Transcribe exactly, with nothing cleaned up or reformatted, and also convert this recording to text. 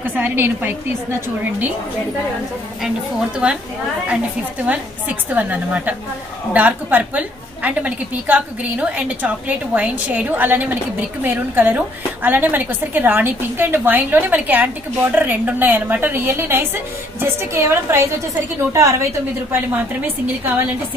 ఒకసారి నేను పైకి తీస్తున్నా చూడండి. And fourth one and fifth one, sixth one అనమాట. Dark purple and మనకి peacock green and chocolate wine shade, అలానే మనకి brick maroon colour, అలానే మనకి వచ్చరికి రాణి pink and wine లోనే మనకి యాంటిక్ బార్డర్ రెండు ఉన్నాయి అనమాట. Really nice. Just కేవలం ప్రైస్ వచ్చేసరికి నూట అరవై తొమ్మిది రూపాయలు మాత్రమే. సింగిల్ కావాలంటే.